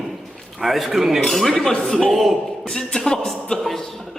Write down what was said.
아이스크림 먹는 왜 이렇게 맛있어? 진짜 맛있다.